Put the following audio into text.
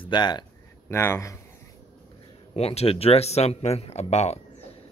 That. Now, I want to address something about.